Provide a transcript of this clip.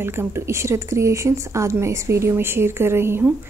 Welcome to Ishrat creations. आज मैं इस वीडियो में शेयर कर रही हूँ।